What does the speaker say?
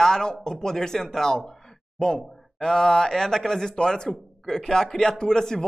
O poder central. Bom, é daquelas histórias que a criatura se